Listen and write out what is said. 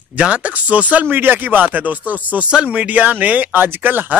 जहां तक social media की बात है दोस्तों, सोशल मीडिया ने आजकल हर